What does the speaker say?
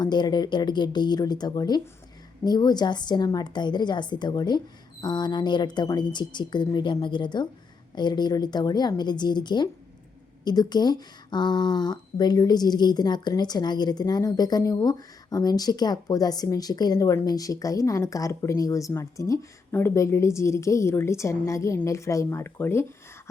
ಎರಡು ಗೆಡ್ಡೆ ಈರುಳ್ಳಿ ತೊಗೊಳ್ಳಿ. ನೀವು ಜಾಸ್ತಿ ಜನ ಮಾಡ್ತಾಯಿದ್ರೆ ಜಾಸ್ತಿ ತೊಗೊಳ್ಳಿ. ನಾನು ಎರಡು ತೊಗೊಂಡಿದ್ದೀನಿ, ಚಿಕ್ಕ ಚಿಕ್ಕದು ಮೀಡಿಯಮ್ ಆಗಿರೋದು. ಎರಡು ಈರುಳ್ಳಿ ತೊಗೊಳ್ಳಿ. ಆಮೇಲೆ ಜೀರಿಗೆ, ಇದಕ್ಕೆ ಬೆಳ್ಳುಳ್ಳಿ ಜೀರಿಗೆ ಇದನ್ನು ಹಾಕ್ದ್ರೇ ಚೆನ್ನಾಗಿರುತ್ತೆ. ನಾನು ಬೇಕಾದ್ರೆ ನೀವು ಮೆಣ್ಸಿನ್ಕಾಯಿ ಹಾಕ್ಬೋದು, ಹಸಿಮೆಣ್ಸಿನ್ಕಾಯಿ, ಇಲ್ಲಾಂದರೆ ಒಣಮೆಣ್ಸಿನ್ಕಾಯಿ. ನಾನು ಖಾರ ಪುಡಿನೇ ಯೂಸ್ ಮಾಡ್ತೀನಿ. ನೋಡಿ, ಬೆಳ್ಳುಳ್ಳಿ ಜೀರಿಗೆ ಈರುಳ್ಳಿ ಚೆನ್ನಾಗಿ ಎಣ್ಣೆಲಿ ಫ್ರೈ ಮಾಡ್ಕೊಳ್ಳಿ.